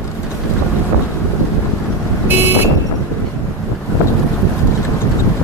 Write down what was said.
(no speech)